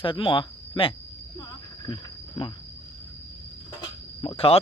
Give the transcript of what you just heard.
Sao mỏ mẹ. Mỏ. Mỏ khó.